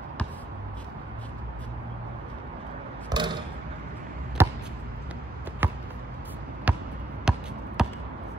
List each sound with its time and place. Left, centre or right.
3.1 s a sound: centre
4.4 s chop: centre
5.6 s basketball bounce: centre